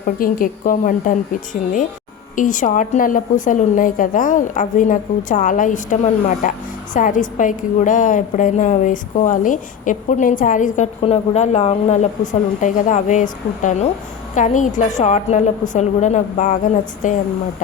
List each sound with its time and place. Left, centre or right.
0.0 s a woman's voice: left
2.3 s a woman's voice: left